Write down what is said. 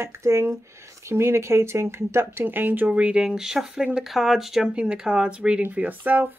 Connecting, communicating, conducting angel readings, shuffling the cards, jumping the cards, reading for yourself.